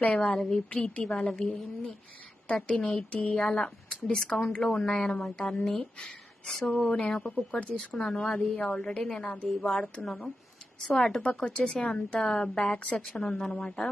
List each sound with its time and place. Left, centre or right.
0.0 s a woman's voice: centre
6.8 s a woman's voice: left
13.0 s a woman's voice: centre